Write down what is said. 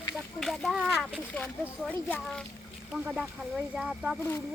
ચક્કુ દાદા, આપણી સોડ તો છોડી જા, પણ કદાચ હલવાઈ જા તો આપણું.